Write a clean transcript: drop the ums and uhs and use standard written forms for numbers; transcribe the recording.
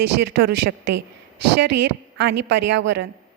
फायदेशीर ठरू शकते. शरीर आणि पर्यावरण.